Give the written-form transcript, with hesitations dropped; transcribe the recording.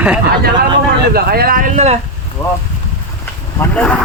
Kaya lain na lang. Oo.